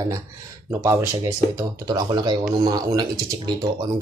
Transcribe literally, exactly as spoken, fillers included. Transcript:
No power siya guys. So ito, tuturuan ko lang kayo anong mga unang i-check dito, anong